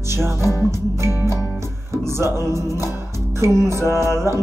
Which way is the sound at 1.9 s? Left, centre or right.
Right.